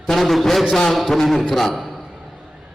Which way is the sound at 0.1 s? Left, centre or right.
Centre.